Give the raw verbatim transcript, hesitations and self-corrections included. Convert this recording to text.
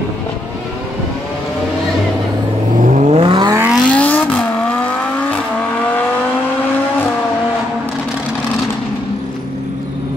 (no speech)